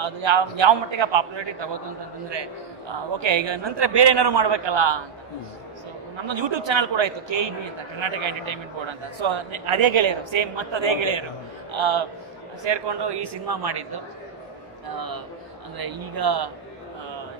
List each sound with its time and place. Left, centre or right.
0.0 s a man's voice: right
6.2 s a man's voice: right